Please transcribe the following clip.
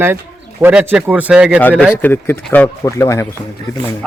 नाहीत, कोऱ्या चेकवर सह्या घेतलेल्या आहेत. कधी किती का कुठल्या महिन्यापासून आहे? किती महिने?